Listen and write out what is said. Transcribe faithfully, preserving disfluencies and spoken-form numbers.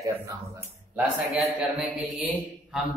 करना होगा। लासा ज्ञात करने के लिए हम।